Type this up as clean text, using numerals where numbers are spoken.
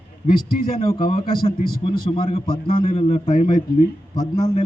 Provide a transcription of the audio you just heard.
Vestige అనే ఒక అవకాశం తీసుకొని సుమారుగా 14 నెలల టైం అవుతుంది. 14 నెలల.